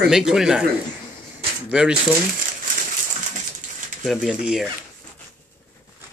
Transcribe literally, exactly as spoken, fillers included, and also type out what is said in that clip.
MiG twenty-nine. Very soon, it's gonna be in the air.